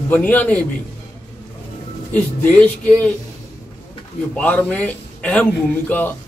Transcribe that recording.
बनिया ने भी इस देश के व्यापार में अहम भूमिका।